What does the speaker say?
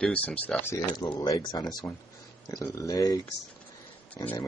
Do some stuff. See, it has little legs on this one. Little legs. And then